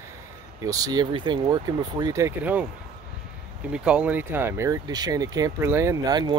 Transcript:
You'll see everything working before you take it home. Give me a call anytime. Eric Deschenes at Camperland, 919.